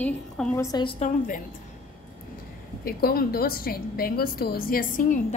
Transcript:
Como vocês estão vendo. Ficou um doce, gente, bem gostoso. E assim,